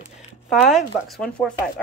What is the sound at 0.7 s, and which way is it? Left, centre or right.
Speech, centre.